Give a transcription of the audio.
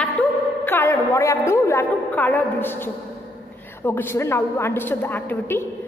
Have to color. What you have to do? You have to color these two. Okay, children, now you understood the activity.